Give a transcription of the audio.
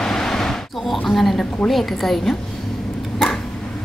So അങ്ങനെ എന്റെ കുളിയൊക്കെ കഴിഞ്ഞു.